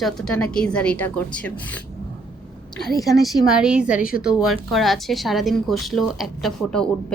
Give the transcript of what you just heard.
যতটা নাকি এই জারিটা করছে। আর এখানে শিমারি জারি সুতো ওয়ার্ক করা আছে, সারাদিন ঘষলেও একটা ফোঁটা উঠবে।